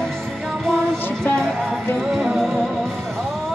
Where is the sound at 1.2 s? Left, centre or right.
Centre.